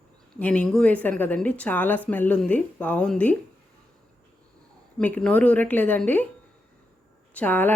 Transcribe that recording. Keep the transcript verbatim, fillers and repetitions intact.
నేను ఇంగు వేశాను కదండి, చాలా స్మెల్ ఉంది, బాగుంది. మీకు నోరు ఊరట్లేదండి, చాలా.